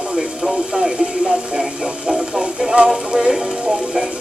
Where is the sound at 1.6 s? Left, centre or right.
Centre.